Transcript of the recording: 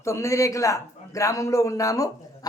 9 రేకుల గ్రామంలో ఉన్నాము.